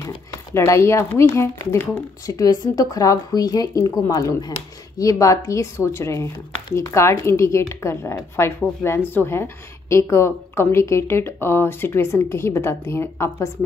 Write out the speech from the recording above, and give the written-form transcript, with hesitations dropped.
हैं। लड़ाइयाँ हुई हैं, देखो सिचुएशन तो ख़राब हुई है, इनको मालूम है, ये बात ये सोच रहे हैं, ये कार्ड इंडिकेट कर रहा है। Five of wands जो है एक कॉम्प्लिकेटेड सिचुएशन के ही बताते हैं, आपस में।